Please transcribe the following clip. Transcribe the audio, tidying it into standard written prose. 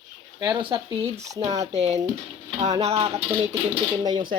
Pero sa feeds natin, tumitikim-tikim na yung